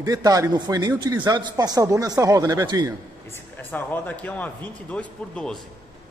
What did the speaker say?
Detalhe, não foi nem utilizado espaçador nessa roda, né, Betinho? Essa roda aqui é uma 22 por 12.